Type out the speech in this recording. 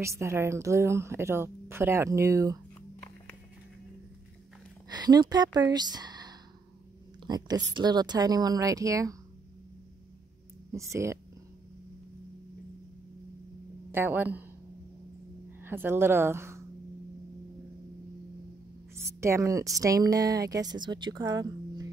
That are in bloom, it'll put out new peppers, like this little tiny one right here. You see it? That one has a little stamina, I guess is what you call them.